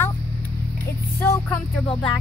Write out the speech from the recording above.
It's so comfortable back.